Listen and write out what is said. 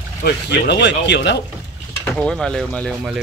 เฮ้ยเขียวแล้วเว้ยเขียวแล้ว โอ้ยมาเร็วมาเร็วมาเร็ว